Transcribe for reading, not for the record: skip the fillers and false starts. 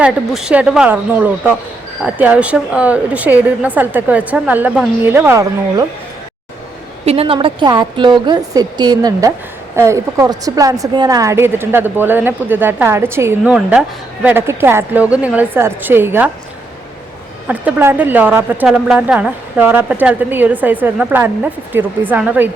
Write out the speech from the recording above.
ആയിട്ട് ബുഷിയായിട്ട് വളർന്നോളൂ കേട്ടോ. അത്യാവശ്യം ഒരു ഷെയ്ഡ് കിട്ടുന്ന സ്ഥലത്തൊക്കെ വെച്ചാൽ നല്ല ഭംഗിയിൽ വളർന്നോളും. പിന്നെ നമ്മുടെ കാറ്റലോഗ് സെറ്റ് ചെയ്യുന്നുണ്ട്. ഇപ്പോൾ കുറച്ച് പ്ലാന്റ്സൊക്കെ ഞാൻ ആഡ് ചെയ്തിട്ടുണ്ട്. അതുപോലെ തന്നെ പുതിയതായിട്ട് ആഡ് ചെയ്യുന്നുമുണ്ട്. അപ്പോൾ ഇടയ്ക്ക് കാറ്റലോഗ് നിങ്ങൾ സെർച്ച് ചെയ്യുക. അടുത്ത പ്ലാന്റ് ലോറ പെറ്റാലം പ്ലാന്റ് ആണ്. ലോറ പെറ്റാലത്തിന്റെ ഈ ഒരു സൈസ് വരുന്ന പ്ലാന്റിന് 50 റുപ്പീസാണ് റേറ്റ്.